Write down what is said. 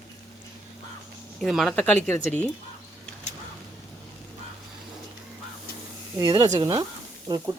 இது மணத்தக்காளி கீரை செடி. இது எதில் வச்சுக்கணும்னா ஒரு.